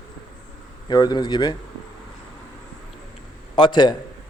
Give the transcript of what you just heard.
Gördüğünüz gibi. Ate.